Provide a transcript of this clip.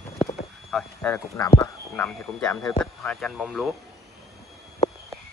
Rồi, đây là cục nậm ha. Cục nậm thì cũng chạm theo tích hoa chanh bông lúa.